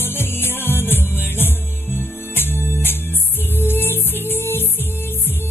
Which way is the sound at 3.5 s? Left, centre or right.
Left.